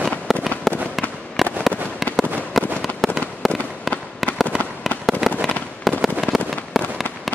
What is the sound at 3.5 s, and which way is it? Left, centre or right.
Fireworks, left.